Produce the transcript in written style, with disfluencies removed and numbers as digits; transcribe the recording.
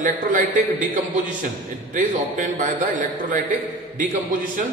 Electrolytic decomposition. It is obtained by the electrolytic decomposition.